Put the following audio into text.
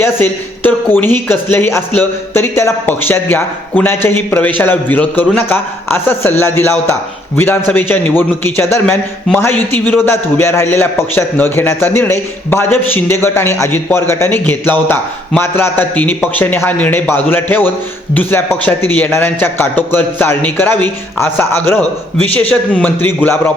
असेल तर कोणीही कसलंही असलं तरी त्याला पक्षात घ्या, कुणाच्याही प्रवेशाला विरोध करू नका असा सल्ला दिला होता. विधानसभेच्या निवडणुकीच्या दरम्यान महायुती विरोधात उभ्या राहिलेल्या पक्षात न घेण्याचा निर्णय भाजप, शिंदे गट आणि अजित पवार गटाने घेतला होता. मात्र आता तिन्ही पक्षांनी हा निर्णय बाजूला ठेवत दुसऱ्या पक्षातील येणाऱ्यांच्या काटोकर चाळणी करावी असा आग्रह विशेषतः मंत्री गुलाबराव.